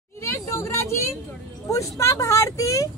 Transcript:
Vivek Dogra ji, Pushpa Bharti.